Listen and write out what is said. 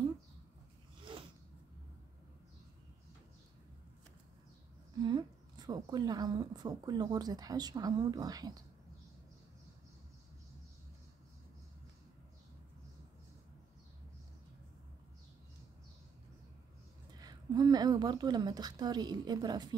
فوق كل عمود، فوق كل غرزة حشو عمود واحد. مهم قوي برضو لما تختاري الإبرة في.